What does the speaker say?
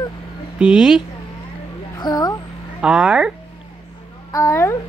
P. P. R. R.